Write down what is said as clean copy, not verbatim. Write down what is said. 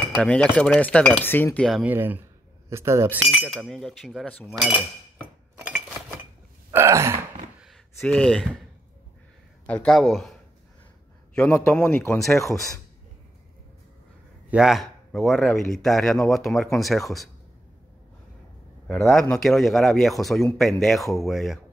También ya quebré esta de absintia, miren. Esta de absintia también ya chingar a su madre. Sí. Al cabo, yo no tomo ni consejos. Ya, me voy a rehabilitar, ya no voy a tomar consejos. ¿Verdad? No quiero llegar a viejo, soy un pendejo, güey.